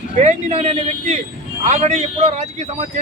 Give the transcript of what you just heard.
పేర్ని నాని అనే వ్యక్తి ఆల్రెడీ ఎప్పుడో రాజకీయ సమాధి.